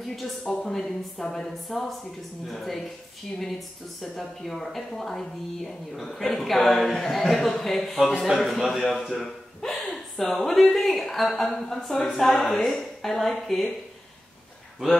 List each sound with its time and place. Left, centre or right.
0.0 s speech: centre
9.2 s a sound: centre
11.3 s speech: centre